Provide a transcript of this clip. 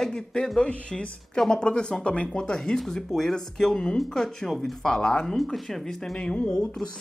T2X, que é uma proteção também contra riscos e poeiras que eu nunca tinha ouvido falar, nunca tinha visto em nenhum outro